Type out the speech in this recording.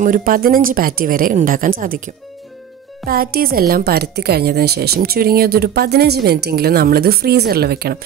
ഒരു 15 പാറ്റി വരെ ഉണ്ടാക്കാൻ സാധിക്കും. പാറ്റീസ് എല്ലാം പരത്തി കഴിഞ്ഞതിന് ശേഷം ചുരുങ്ങിയതൊരു 15 മിനിറ്റെങ്കിലും നമ്മളിത് ഫ്രീസറിൽ വെക്കണം.